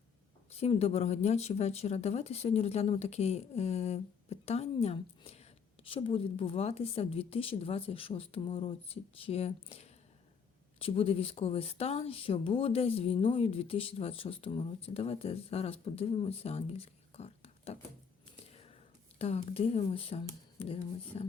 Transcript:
Всім доброго дня чи вечора. Давайте сьогодні розглянемо таке питання, що буде відбуватися в 2026 році. Чи буде військовий стан, що буде з війною у 2026 році. Давайте зараз подивимося в ангельських картах. Так, дивимося, дивимося.